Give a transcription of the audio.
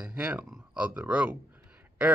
The hem of the robe.